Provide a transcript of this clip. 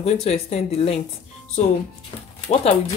I'm going to extend the length. So what I will do